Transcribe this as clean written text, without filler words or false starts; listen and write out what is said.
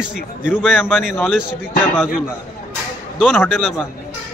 Dhirubhai Ambani knowledge सिटीच्या बाजूला दोन हॉटेलं बांधली.